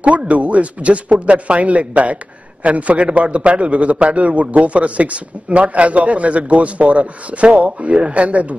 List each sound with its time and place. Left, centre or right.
0.0 s a man's voice: right